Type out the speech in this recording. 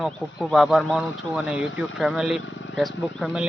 ખૂબ ખૂબ આભાર માનું છું અને YouTube family, Facebook family.